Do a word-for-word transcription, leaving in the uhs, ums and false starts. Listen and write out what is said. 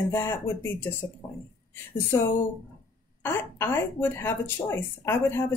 And that would be disappointing. And so I, I would have a choice. I would have a